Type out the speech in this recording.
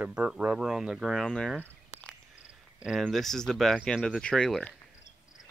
Burnt rubber on the ground there. And this is the back end of the trailer.